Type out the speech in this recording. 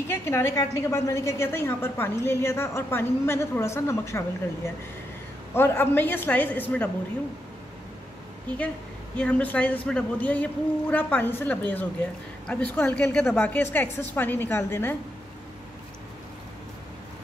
ठीक है, किनारे काटने के बाद मैंने क्या किया था, यहाँ पर पानी ले लिया था और पानी में मैंने थोड़ा सा नमक शामिल कर लिया है। और अब मैं ये स्लाइस इसमें डबो रही हूँ। ठीक है, ये हमने स्लाइस इसमें डबो दिया, ये पूरा पानी से लबरेज़ हो गया है। अब इसको हल्के हल्के दबा के इसका एक्सेस पानी निकाल देना है।